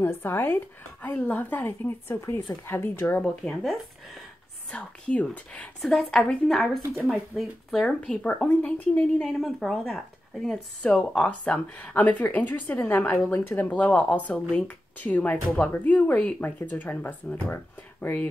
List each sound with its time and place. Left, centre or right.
0.0 s speech: left
4.6 s speech: centre
5.8 s a woman's voice: centre
7.8 s speech: centre
9.2 s a woman's voice: centre